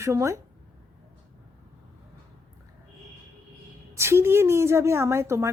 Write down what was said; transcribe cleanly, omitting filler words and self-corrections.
সময় ছিনিয়ে নিয়ে যাবে আমায় তোমার।